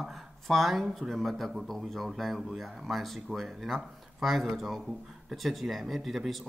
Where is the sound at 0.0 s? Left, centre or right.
Centre.